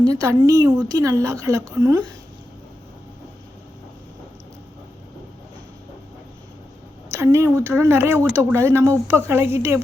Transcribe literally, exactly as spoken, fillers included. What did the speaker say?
கொஞ்சம் தண்ணி ஊற்றி நல்லா கலக்கணும். தண்ணி ஊற்றுறோம், நிறைய ஊற்றக்கூடாது. நம்ம உப்பை கலக்கிட்டு.